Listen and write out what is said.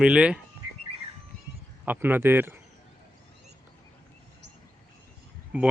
মিলে আপনাদের।